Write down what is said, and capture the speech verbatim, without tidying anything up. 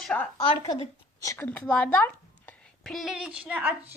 Şu arkadaki çıkıntılardan pilleri içine aç.